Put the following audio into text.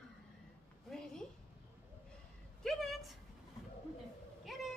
Ready? Get it! Get it!